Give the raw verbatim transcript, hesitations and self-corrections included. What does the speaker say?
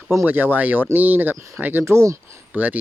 ผมก็จะไว้ยอดนี้นะครับให้ขึ้นสูงเพื่อที่